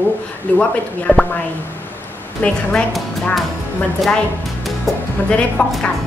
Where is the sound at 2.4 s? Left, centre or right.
Centre.